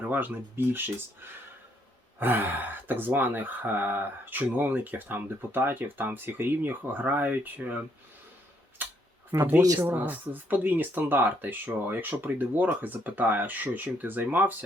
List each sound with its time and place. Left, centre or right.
0.0 s speech: right
8.8 s tick-tock: right
9.6 s speech: right
9.9 s speech: right